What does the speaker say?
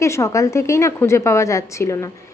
সকাল থেকেই না খুঁজে পাওয়া যাচ্ছিল না।